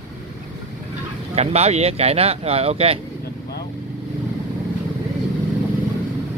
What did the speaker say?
Cảnh báo gì á kệ nó rồi, ok. Cảnh báo.